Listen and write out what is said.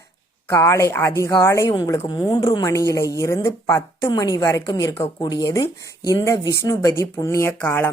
காலை அதிகாலை உங்களுக்கு 3 மணியில இருந்து 10 மணி வரைக்கும் இருக்கக்கூடியது இந்த விஷ்ணுபதி புண்ணிய காலம்.